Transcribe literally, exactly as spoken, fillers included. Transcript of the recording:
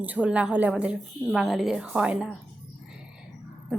ঝোল না হলে আমাদের বাঙালিদের হয় না।